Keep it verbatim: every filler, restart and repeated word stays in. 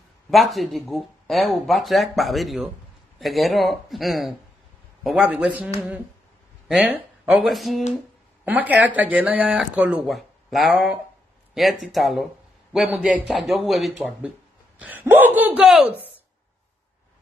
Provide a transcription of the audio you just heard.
Battery dey go. Eh, o battery akpa radio. Egero. Hmm. O wa bi we fun. Eh? O we fun. O ma ka ya charge na ya ya call wa. La o ye tita lo. We mu de charge o we be to agbe. Mugu goats.